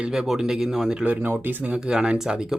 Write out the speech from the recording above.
Railway ബോർഡിന്റെ കീഴിൽ നിന്ന് വന്നിട്ടുള്ള ഒരു നോട്ടീസ് നിങ്ങൾക്ക് കാണാൻ സാധിക്കും.